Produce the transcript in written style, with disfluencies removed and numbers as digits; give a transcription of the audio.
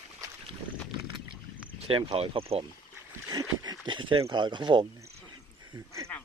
แซมเขาให้เขาผม แซมเขาให้เขาผม